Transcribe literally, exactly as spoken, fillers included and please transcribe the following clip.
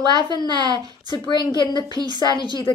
eleven there to bring in the peace energy, the